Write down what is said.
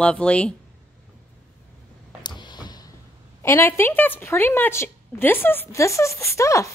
Lovely. And I think that's pretty much, this is the stuff.